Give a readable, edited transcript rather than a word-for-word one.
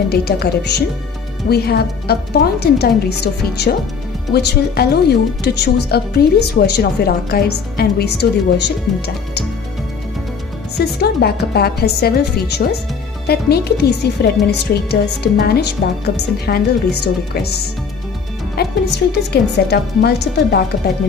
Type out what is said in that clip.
Data corruption, we have a point-in-time restore feature which will allow you to choose a previous version of your archives and restore the version intact. SysCloud Backup App has several features that make it easy for administrators to manage backups and handle restore requests. Administrators can set up multiple backup admin